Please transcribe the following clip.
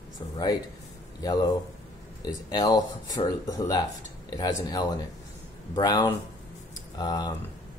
for right. Yellow is L for left. It has an L in it. Brown,